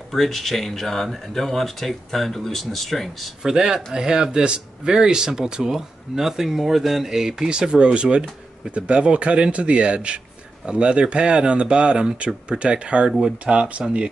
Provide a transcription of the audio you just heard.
Bridge change on and don't want to take the time to loosen the strings. For that, I have this very simple tool, nothing more than a piece of rosewood with the bevel cut into the edge, a leather pad on the bottom to protect hardwood tops on the